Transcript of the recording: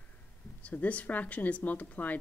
So this fraction is multiplied